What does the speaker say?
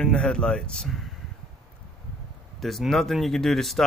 In the headlights. There's nothing you can do to stop.